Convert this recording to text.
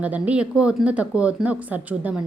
కదండి, ఎక్కువ అవుతుందో తక్కువ అవుతుందో ఒకసారి చూద్దామండి.